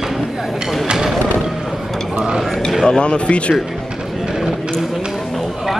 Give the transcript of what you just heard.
Alana featured.